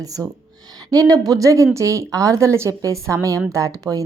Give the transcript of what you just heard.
తెలుసు. నిన్ను బుజ్జగించి ఆరుదల చెప్పే సమయం దాటిపోయింది.